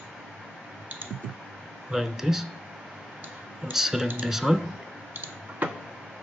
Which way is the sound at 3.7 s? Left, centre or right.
Centre.